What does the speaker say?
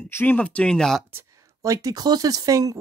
Dream of doing that. Like, the closest thing